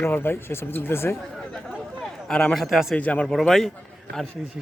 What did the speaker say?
ভাই, সে ছবি তুলতেছে। আর আমার সাথে আছে এই যে আমার বড় ভাই, আর সেই।